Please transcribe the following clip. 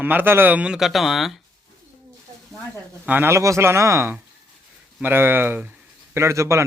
మరతలు ముందు కట్టమా? ఆ నల్లపూసలోను మరి పిల్లడు జుబ్బాలంట.